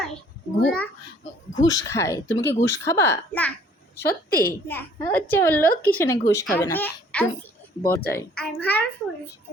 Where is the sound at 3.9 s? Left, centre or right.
Left.